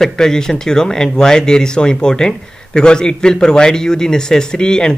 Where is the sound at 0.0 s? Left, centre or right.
Centre.